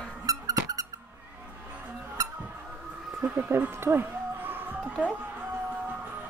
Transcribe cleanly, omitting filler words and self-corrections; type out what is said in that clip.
See, go play with the toy. The toy?